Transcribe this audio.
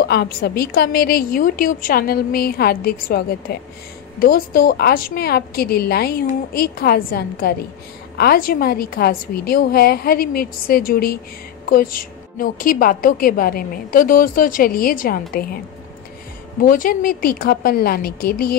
आप सभी का मेरे YouTube channel में हार्दिक स्वागत है। दोस्तों, आज मैं आपके लिए लाई हूँ एक खास जानकारी। आज हमारी खास वीडियो है हरी मिर्च से जुड़ी कुछ अनोखी बातों के बारे में। तो दोस्तों चलिए जानते हैं। भोजन में तीखापन लाने के लिए।